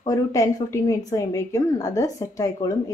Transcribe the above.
ഒരു 10-15 മിനിറ്റ്സ് കഴിയുമ്പോഴേക്കും അത് സെറ്റ് ആയിക്കോളും.